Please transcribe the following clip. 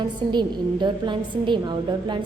പ്ലാന്റ്സിന്റെയും indoor പ്ലാന്റ്സിന്റെയും outdoor.